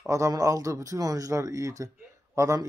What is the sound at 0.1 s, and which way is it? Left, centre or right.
Speech, right.